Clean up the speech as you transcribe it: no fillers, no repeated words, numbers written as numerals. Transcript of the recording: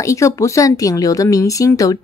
一个不算顶流的明星都。